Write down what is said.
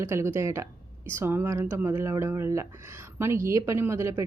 కలుగుతాయట. ఈ సోమవారంతో మొదలవడం వల్ల మనం ఏ పని మొదలు.